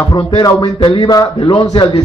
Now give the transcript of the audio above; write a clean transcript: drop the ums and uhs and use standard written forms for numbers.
Frontera aumenta el IVA del 11 al